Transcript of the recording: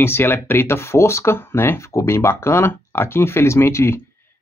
Em si ela é preta fosca, né? Ficou bem bacana. Aqui, infelizmente,